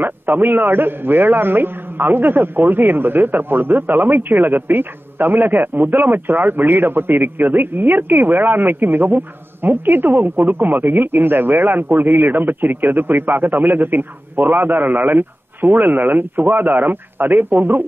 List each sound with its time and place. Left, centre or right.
0.0 s a man's voice: right